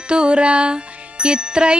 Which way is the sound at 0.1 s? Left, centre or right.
Right.